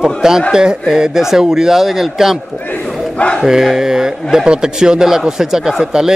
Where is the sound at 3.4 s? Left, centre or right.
Centre.